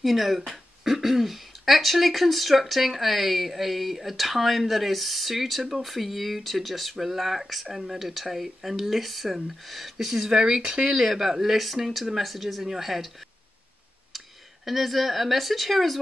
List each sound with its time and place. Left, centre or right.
0.0 s speech: centre
7.7 s speech: centre
10.3 s speech: right; by 12.6 s centre
12.6 s speech: centre
14.1 s speech: centre